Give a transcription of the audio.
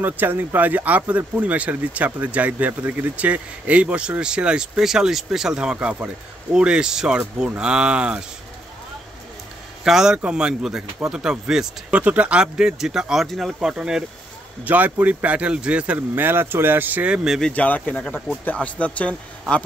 Challenging প্রাইজে আপনাদের পূর্ণিমা শাড়ি দিচ্ছে আপনাদের জাহিদ ভাই, আপনাদেরকে দিচ্ছে এই বছরের সেরা স্পেশাল স্পেশাল ধামাকা অফারে। ওরে সর্বনাশ, কালার কম্বাইনগুলো দেখেন কতটা বেস্ট, কতটা আপডেট, যেটা অরিজিনাল কটনের জয়পুরি প্যাটেল ড্রেসের মেলা চলে আসছে। মেবি যারা কেনাকাটা করতে আসতে যাচ্ছেন।